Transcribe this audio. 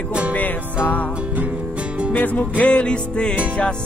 Recompensa, mesmo que ele esteja.